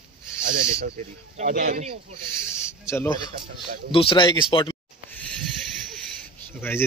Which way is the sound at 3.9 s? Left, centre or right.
Left.